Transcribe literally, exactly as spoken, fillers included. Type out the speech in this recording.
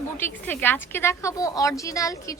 Boutiques থেকে আজকে দেখাবো অরিজিনাল কিছু।